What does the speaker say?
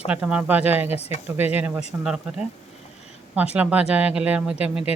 মশলাটা আমার ভাজা হয়ে গেছে, একটু ভেজে নেব সুন্দর করে। মশলা ভাজা হয়ে গেলে এর মধ্যে আমি দিয়ে